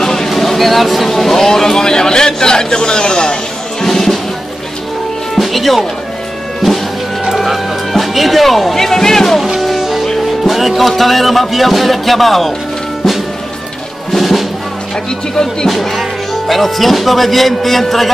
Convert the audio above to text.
No quedarse con... Ahora con ella valiente, la gente buena de verdad. Paquillo. Paquillo. Dime, viejo. Tú eres el costalero más viejo que hay aquí abajo. Aquí estoy contigo. Pero siempre obediente y entregado.